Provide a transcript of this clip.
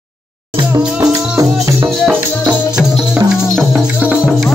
(no speech)